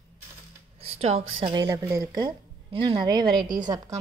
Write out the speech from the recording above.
Stocks available இருக்குது. இன்னும் நிறைய வெரைட்டிஸ்.